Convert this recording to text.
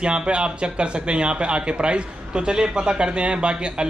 यहाँ पे आप चेक कर सकते हैं यहाँ पे आके प्राइस। तो चलिए पता करते हैं बाकी।